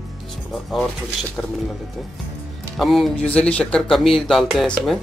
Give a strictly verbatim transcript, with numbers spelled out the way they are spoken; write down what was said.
थोड़ा और थोड़ी शक्कर मिला लेते हैं। हम यूजुअली शक्कर कम ही डालते हैं इसमें।